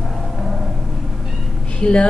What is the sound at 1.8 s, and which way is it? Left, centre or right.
Speech, left.